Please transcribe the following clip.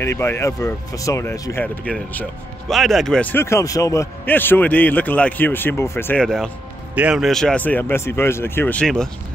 Anybody ever persona as you had at the beginning of the show. But I digress. Here comes Shouma. Yes, true indeed, looking like Kirishima with his hair down. Damn near, should I say, a messy version of Kirishima.